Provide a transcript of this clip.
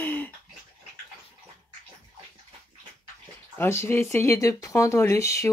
Alors, je vais essayer de prendre le chiot.